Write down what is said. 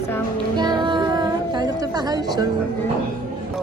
Ja, tijd om te verhuizen.